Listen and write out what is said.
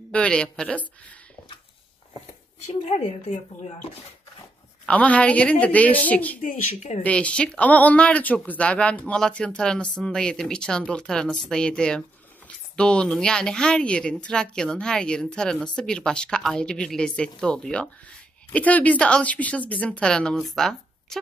Böyle yaparız. Şimdi her yerde yapılıyor artık. Ama her yerin de değişik. Değişik, evet. Değişik ama onlar da çok güzel. Ben Malatya'nın taranasını da yedim. İç Anadolu taranası da yedim. Doğu'nun, yani her yerin, Trakya'nın her yerin taranası bir başka, ayrı bir lezzetli oluyor. Tabii biz de alışmışız bizim taranamızda. Çok